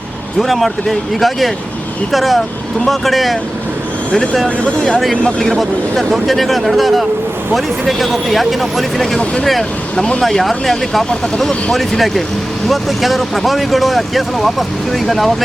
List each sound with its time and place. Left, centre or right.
0.3 s speech: centre
4.1 s speech: centre
4.9 s speech: centre
10.0 s speech: centre
10.2 s speech: centre